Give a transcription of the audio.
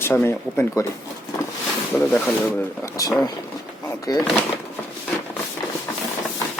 আমি ওপেন করি, তাহলে দেখা যাবে। আচ্ছা, ওকে।